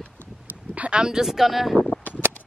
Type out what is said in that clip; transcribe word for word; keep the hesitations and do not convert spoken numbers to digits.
I'm just gonna.